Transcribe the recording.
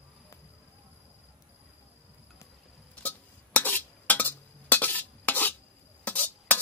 (no speech)